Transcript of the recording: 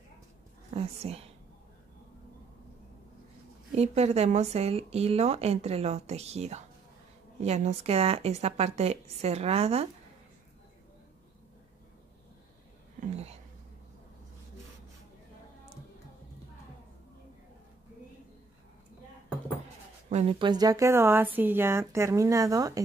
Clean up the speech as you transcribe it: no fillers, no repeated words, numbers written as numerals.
Así. Y perdemos el hilo entre lo tejido. Ya nos queda esta parte cerrada. Bueno, y pues ya quedó así, ya terminado.